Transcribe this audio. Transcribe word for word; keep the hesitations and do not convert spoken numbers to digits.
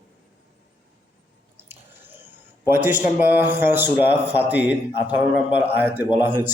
পঁয়ত্রিশ নম্বর সূরা ফাতির আঠারো নম্বর আয়াতে বলা হয়েছে।